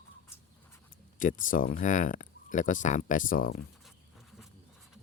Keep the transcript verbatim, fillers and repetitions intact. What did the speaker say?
เจ็ดสองห้า แล้วก็ สามแปดสอง